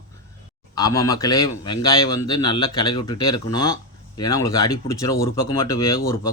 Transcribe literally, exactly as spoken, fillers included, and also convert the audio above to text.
ஆமாம் மக்களே, வெங்காயம் வந்து நல்லா கிளறி விட்டுட்டே இருக்கணும். ஏன்னா உங்களுக்கு அடி பிடிச்சிரும். ஒரு பக்கம் மட்டும் வேகும், ஒரு பக்கம்.